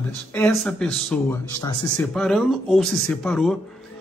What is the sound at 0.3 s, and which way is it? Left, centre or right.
Speech, centre.